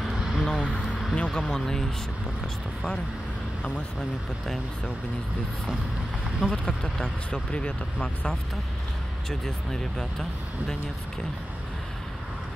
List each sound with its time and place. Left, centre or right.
0.4 s speech: centre
1.4 s speech: centre
6.4 s speech: left
9.3 s speech: centre